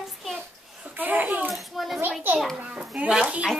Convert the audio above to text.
I don't know which one is my cat. Well, I